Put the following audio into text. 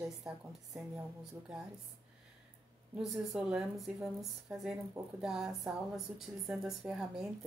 Já está acontecendo em alguns lugares. Nos isolamos e vamos fazer um pouco das aulas utilizando as ferramentas.